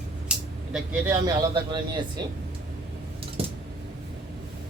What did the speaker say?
এটা কেটে আমি আলাদা করে নিয়েছি।